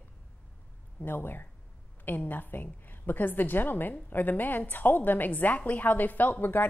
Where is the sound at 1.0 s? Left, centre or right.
Left.